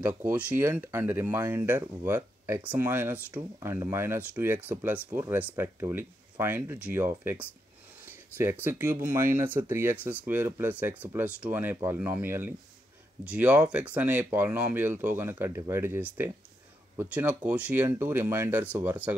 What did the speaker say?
The quotient and remainder were x minus 2 and minus 2x plus 4 respectively. Find g of x. So x cube minus 3x square plus x plus 2 అనే పాలినామియల్ని G of X అనే పాలినామియల్తో కనుక divide చేస్తే వచ్చిన కోషియంటు reminders వరుసగా.